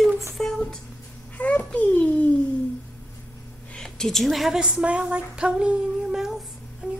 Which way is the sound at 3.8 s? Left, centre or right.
Centre.